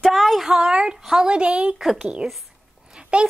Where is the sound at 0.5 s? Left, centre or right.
Centre.